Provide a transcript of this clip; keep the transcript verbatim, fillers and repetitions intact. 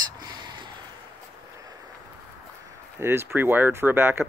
It is pre-wired for a backup.